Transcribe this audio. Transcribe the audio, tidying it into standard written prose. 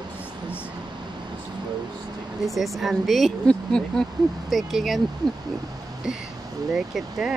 This is Andy taking a look at that.